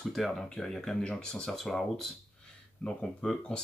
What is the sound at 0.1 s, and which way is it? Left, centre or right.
Speech, centre.